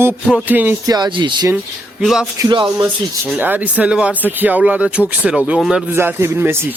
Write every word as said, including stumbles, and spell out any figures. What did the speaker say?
Bu protein ihtiyacı için, yulaf kilo alması için, eğer ishali varsa ki yavrularda çok ishal oluyor, onları düzeltebilmesi için.